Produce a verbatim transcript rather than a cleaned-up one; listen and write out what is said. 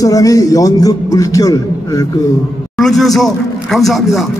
사람이 연극 물결 그 불러주셔서 감사합니다.